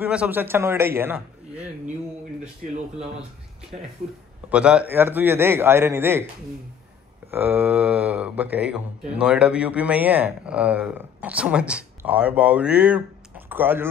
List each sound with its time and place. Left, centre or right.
0.0 s a man's voice: centre
2.6 s speech: right
4.5 s a man's voice: centre
7.2 s speech: centre